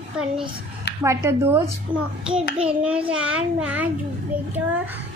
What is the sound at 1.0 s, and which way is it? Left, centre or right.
A woman's voice, centre.